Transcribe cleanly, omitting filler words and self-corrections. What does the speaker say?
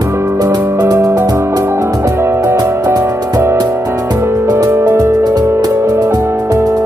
(no speech)